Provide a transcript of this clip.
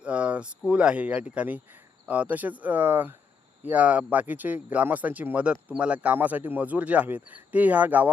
School आहे या ठिकाणी. तसेच या बाकीचे ग्रामस्थांची मदत, तुम्हाला कामासाठी मजूर जे आहेत ते ह्या गावा.